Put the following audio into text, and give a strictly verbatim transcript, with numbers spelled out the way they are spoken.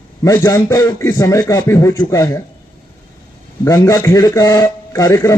मैं जानता हूं कि समय काफी हो चुका है। गंगाखेड़ का कार्यक्रम।